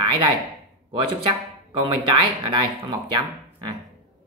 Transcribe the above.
Phải đây của xúc sắc con bên trái ở đây có một chấm.